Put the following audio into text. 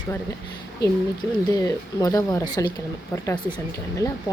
பாருங்க, இன்றைக்கி வந்து மொதல் வாரம் சனிக்கிழமை, புரட்டாசி சனிக்கிழமையில்.